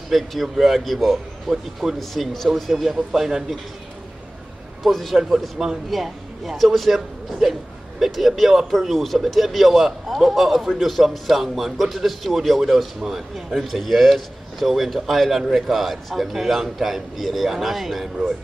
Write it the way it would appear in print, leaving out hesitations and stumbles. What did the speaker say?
Respect to you, Brother Gibbo, but he couldn't sing. So we said we have to find a next position for this man. Yeah. So we said, then better you be our producer, better you be our, but if we do some song, man, go to the studio with us, man. Yeah. And he said, yes. So we went to Island Records, them long time there on National Road.